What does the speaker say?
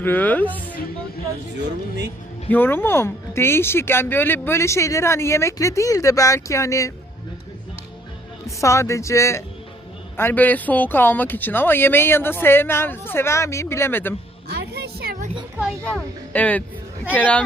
Yorumun ne? Yorumum değişik yani, böyle böyle şeyleri hani yemekle değil de belki hani sadece hani böyle soğuk almak için ama yemeğin yanında sevmem, sever miyim bilemedim. Arkadaşlar, bakın koydum. Evet. Kerem.